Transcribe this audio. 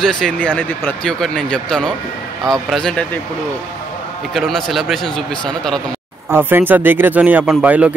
ఏంది అనేది ప్రతి ఒక్కటి నేను చెప్తాను. ప్రజెంట్ అయితే ఇప్పుడు ఇక్కడ ఉన్న సెలబ్రేషన్ చూపిస్తాను తర్వాత. फ्रेंड्स, देख रहे तो नहीं अपन भाई लोग।